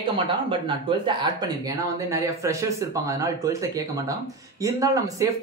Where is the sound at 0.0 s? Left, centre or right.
Right.